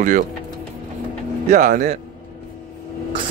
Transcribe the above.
Oluyor. Yani.